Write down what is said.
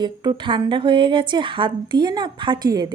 একটু ঠান্ডা হয়ে গেছে, হাত দিয়ে না ফাটিয়ে।